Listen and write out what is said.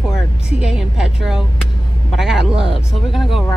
For TA and petrol, but I got love, so we're gonna go right.